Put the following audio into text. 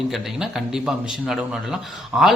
கேட்டிங்கன்னா கண்டிப்பாக மிஷின் நடவும் நடலாம். ஆள்.